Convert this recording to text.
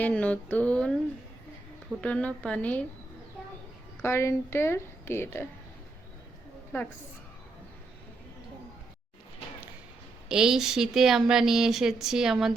নতুন ফুটানো পানির কারেন্টের কি এটা ফ্লাক্স। এই শীতে আমরা নিয়ে এসেছি আমাদের।